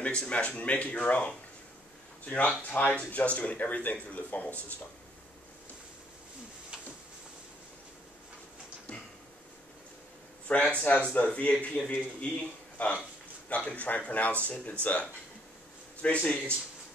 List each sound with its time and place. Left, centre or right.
0.0 s speech: left
10.8 s speech: left